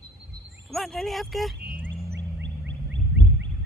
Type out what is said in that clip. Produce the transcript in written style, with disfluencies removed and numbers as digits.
Come on, hurry up, girl.